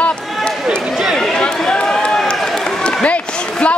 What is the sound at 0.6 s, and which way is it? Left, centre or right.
Speech, centre.